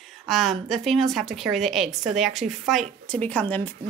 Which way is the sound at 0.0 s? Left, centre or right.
Centre.